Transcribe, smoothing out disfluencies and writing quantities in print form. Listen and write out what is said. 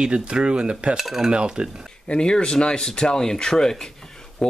Heated through and the pesto melted. And here's a nice Italian trick. What